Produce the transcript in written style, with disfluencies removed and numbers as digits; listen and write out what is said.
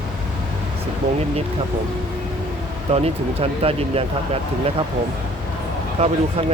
10 โมงนิดๆครับผม ตอนนี้ถึงชั้นใต้ดินยังครับแอดถึงแล้วครับผม เข้าไปดูข้างใน